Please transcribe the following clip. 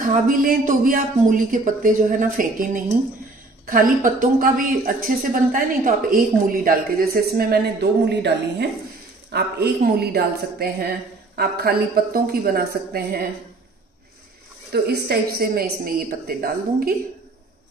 खा भी लें तो भी आप मूली के पत्ते जो है ना फेंके नहीं, खाली पत्तों का भी अच्छे से बनता है। नहीं तो आप एक मूली डाल के, जैसे इसमें मैंने 2 मूली डाली हैं, आप एक मूली डाल सकते हैं, आप खाली पत्तों की बना सकते हैं। तो इस टाइप से मैं इसमें ये पत्ते डाल दूंगी।